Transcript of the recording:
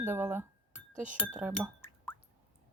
Давала те, що треба.